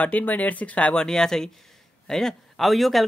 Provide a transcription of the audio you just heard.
13.8651 यहाँ चाहिँ, होइन? अब यो।